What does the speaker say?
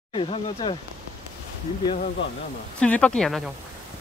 香港真係點變香港人啦，係嘛？算唔算北京人啊？仲？